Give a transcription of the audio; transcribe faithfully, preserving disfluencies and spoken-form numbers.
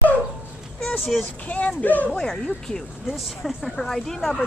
This is Candy. Boy, are you cute. This, her I D number.